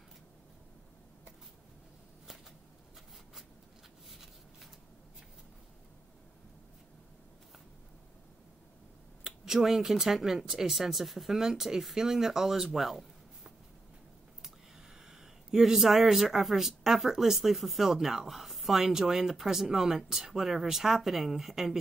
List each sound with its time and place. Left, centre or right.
4.1 s a sound: centre
9.2 s speech: centre
15.0 s speech: centre